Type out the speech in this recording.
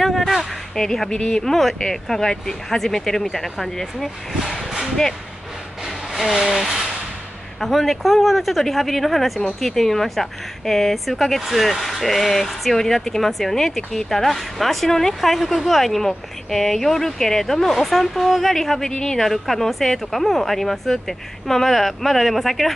ながら、リハビリも考えて始めてるみたいな感じですね。で、ほんで今後のちょっとリハビリの話も聞いてみました。数ヶ月、必要になってきますよねって聞いたら、足のね回復具合にもよるけれども、お散歩がリハビリになる可能性とかもありますって。まだまだでも先の。